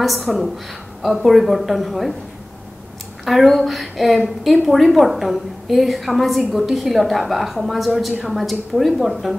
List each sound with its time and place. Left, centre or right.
0.0 s a woman's voice: centre
3.3 s a woman's voice: centre